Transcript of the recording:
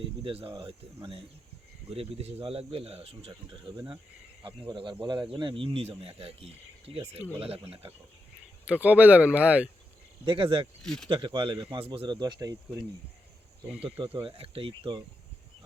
বিদেশ যাওয়া হইতে মানে ঘুরে বিদেশে যাওয়া লাগবে, সংসার টংসার হবে না। আপনি করে আর বলা লাগবে না, আমি এমনি যাবো একা একই, ঠিক আছে, বলা লাগবে না কাকু। তো কবে যাবেন ভাই? দেখা যাক, ঈদ তো একটা করা লাগবে। 5 বছরে 10টা ঈদ করিনি, তো অন্তত তো একটা ঈদ তো।